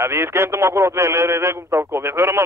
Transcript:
Ja, við skemmtum okkur oft vel þegar við rekumst á, sko. Við förum.